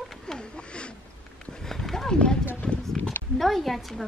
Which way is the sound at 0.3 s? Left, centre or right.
Left.